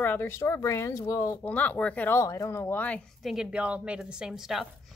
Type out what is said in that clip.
Other store brands will not work at all. I don't know why. I think it'd be all made of the same stuff.